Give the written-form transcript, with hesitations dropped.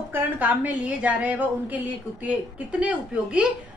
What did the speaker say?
उपकरण काम में लिए जा रहे हैं वह उनके लिए कितने उपयोगी।